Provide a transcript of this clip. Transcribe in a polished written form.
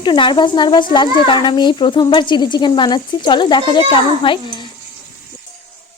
একটু nervous nervous লাগছে, কারণ আমি এই প্রথমবার চিলি চিকেন বানাচ্ছি। চলো দেখা যাক কেমন হয়।